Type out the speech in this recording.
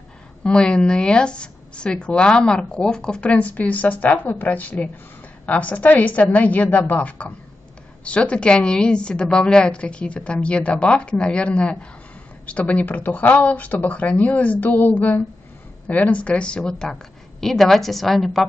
Майонез, свекла, морковка. В принципе, состав вы прочли. А в составе есть одна Е-добавка. Все-таки они, видите, добавляют какие-то там Е-добавки, наверное, чтобы не протухало, чтобы хранилось долго. Наверное, скорее всего, так. И давайте с вами